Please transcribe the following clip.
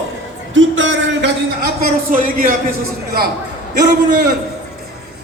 두 딸을 가진 아빠로서 여기 앞에 섰습니다. 여러분은.